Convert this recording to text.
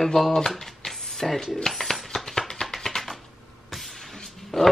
Involved Sages.